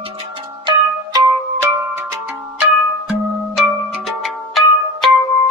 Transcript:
(no speech)